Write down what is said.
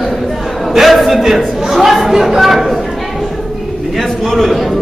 Де sunteți? Jos pe Veniți corul.